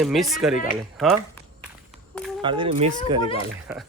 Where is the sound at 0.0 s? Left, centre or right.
Centre.